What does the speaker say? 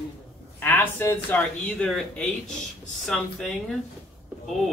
Acids are either H something or